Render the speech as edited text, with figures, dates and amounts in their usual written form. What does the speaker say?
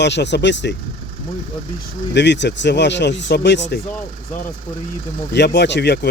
Ваш особистий? Ми обійшли. Дивіться, це Ми ваш обійшли особистий. Вокзал, зараз переїдемо в місто. Я Бачив, як ви.